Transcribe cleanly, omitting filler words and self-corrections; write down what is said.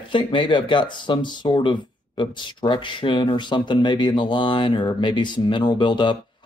I think maybe I've got some sort of obstruction or something maybe in the line, or maybe some mineral buildup.